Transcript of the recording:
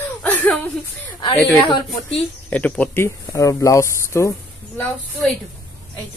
আৰু এয়া হ'ল পতি। এইটো পতি আৰু ব্লাউজটো। ব্লাউজটো এইটো।